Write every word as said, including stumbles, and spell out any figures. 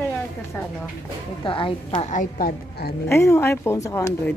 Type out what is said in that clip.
Kaya ito sa ano? Ito iPad, iPad ano. Ayun o, iPhone saka Android.